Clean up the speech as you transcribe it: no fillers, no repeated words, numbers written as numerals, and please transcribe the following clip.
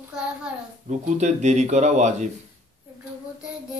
রুকুতে দেরি করা ওয়াজিব। রুকুতে।